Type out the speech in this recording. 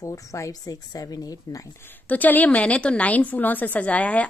4 5 6 7 8 9। तो चलिए, मैंने तो 9 फूलों से सजाया है।